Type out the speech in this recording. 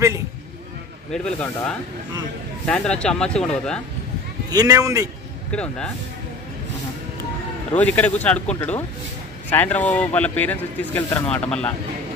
మేడిపల్లి ఉంటావా? సాయంత్రం వచ్చి అమ్మ వచ్చి ఉండవుతా? ఈయనే ఉంది. ఇక్కడే ఉందా? రోజు ఇక్కడే కూర్చొని అడుక్కుంటాడు. సాయంత్రం వాళ్ళ పేరెంట్స్ తీసుకెళ్తారు అనమాట మళ్ళా.